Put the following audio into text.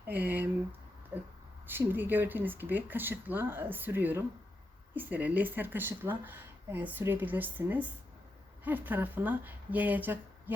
Şimdi gördüğünüz gibi kaşıkla sürüyorum. İster elle ister kaşıkla sürebilirsiniz. Her tarafına yayacak.